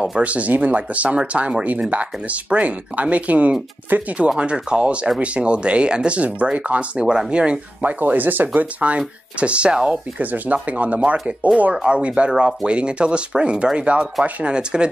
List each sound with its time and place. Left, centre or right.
0.2 s speech: right
4.4 s speech: right
7.8 s speech: right
8.8 s speech: right